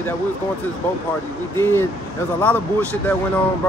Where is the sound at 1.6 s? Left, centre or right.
Centre.